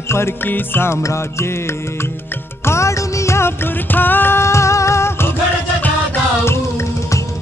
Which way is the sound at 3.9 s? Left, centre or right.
Left.